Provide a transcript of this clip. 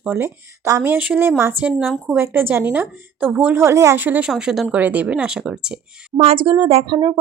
বলে। তো আমি আসলে মাছের নাম খুব একটা জানি না, তো ভুল হলে আসলে সংশোধন করে দেবেন আশা করছি। মাছগুলো দেখানোর।